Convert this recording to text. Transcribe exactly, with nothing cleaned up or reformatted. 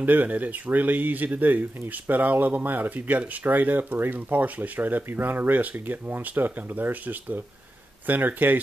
Doing it, it's really easy to do, and you spit all of them out. If you've got it straight up or even partially straight up, you run a risk of getting one stuck under there. It's just the thinner case.